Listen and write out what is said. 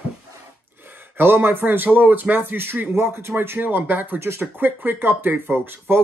Hello, my friends. Hello, it's Matthew Street, and welcome to my channel. I'm back for just a quick update, folks.